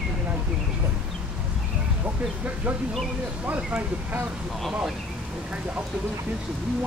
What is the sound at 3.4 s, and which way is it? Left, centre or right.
Speech, right.